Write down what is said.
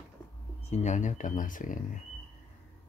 Sinyalnya udah masuk ya ini.